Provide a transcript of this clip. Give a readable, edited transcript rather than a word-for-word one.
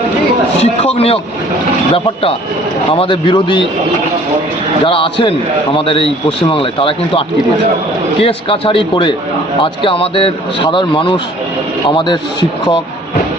শিক্ষক নিয়োগ ব্যাপারটা আমাদের বিরোধী যারা আছেন আমাদের এই পশ্চিমবাংলায়, তারা কিন্তু আটকে দিয়েছে। কেস কাছারি করে আজকে আমাদের সাধারণ মানুষ, আমাদের শিক্ষক।